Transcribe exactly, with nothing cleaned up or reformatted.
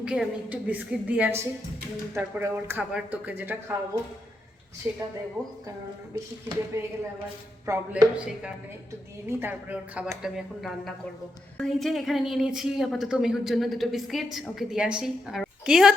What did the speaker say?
ওকে আমি একটু বিস্কিট দিয়ে আসি, তারপরে ওর খাবার তোকে যেটা খাওয়াবো সেটা দেবো, কারণ বেশি খিদে পেয়ে গেলে আবার প্রবলেম, সেই কারণে একটু দিয়ে নিই, তারপরে ওর খাবারটা আমি এখন রান্না করব। এই যে এখানে নিয়ে নিয়েছি আপাতত মেহুর জন্য দুটো বিস্কিট, ওকে দিয়ে আসি। আর কি?